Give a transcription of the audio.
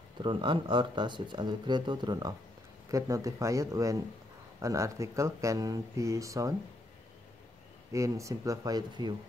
Turn on or touch switch until gray to turn off. Get notified when an article can be shown in simplified view.